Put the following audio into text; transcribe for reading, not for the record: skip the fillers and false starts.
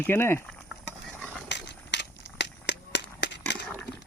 কেনে?